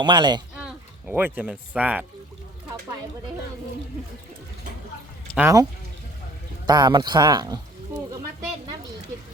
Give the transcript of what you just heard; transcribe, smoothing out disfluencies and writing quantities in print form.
อกมาเลย โอ้ย จะแม่นซาด เข้าไปบ่ได้เฮิง เอ้า ตามันค้าง ปู่ก็มาเต้นนำอีก